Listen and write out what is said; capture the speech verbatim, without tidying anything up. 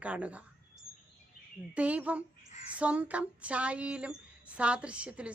കാണുക. ദൈവം സ്വന്തം ഛായയിലും സാദൃശ്യത്തിലും.